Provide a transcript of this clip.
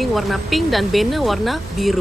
Warna pink dan banner warna biru.